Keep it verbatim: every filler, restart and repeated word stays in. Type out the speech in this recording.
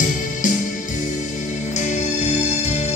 (no speech)